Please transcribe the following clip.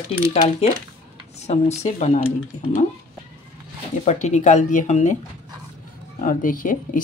पट्टी निकाल के समोसे बना लेंगे हम। ये पट्टी निकाल दिए हमने और देखिए।